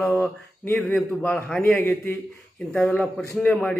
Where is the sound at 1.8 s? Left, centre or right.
Left.